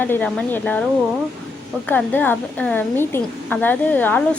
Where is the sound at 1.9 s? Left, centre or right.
Centre.